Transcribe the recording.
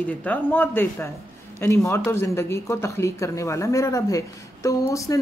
देता है और मौत देता है, यानी मौत और ज़िंदगी को तख्लीक करने वाला मेरा रब है। तो उसने।